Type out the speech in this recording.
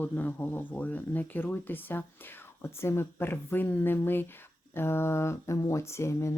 Головою, не керуйтеся оцими первинними емоціями.